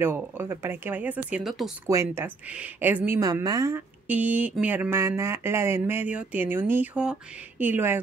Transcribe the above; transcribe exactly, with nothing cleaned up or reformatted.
O sea, para que vayas haciendo tus cuentas. Es mi mamá y mi hermana, la de en medio, tiene un hijo y luego